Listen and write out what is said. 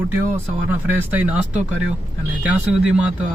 ઉઠ્યો, સવારના ફ્રેશ થઈ નાસ્તો કર્યો અને ત્યાં સુધીમાં તો.